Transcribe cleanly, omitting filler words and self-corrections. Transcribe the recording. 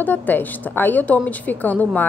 Da testa. Aí eu tô umidificando mais.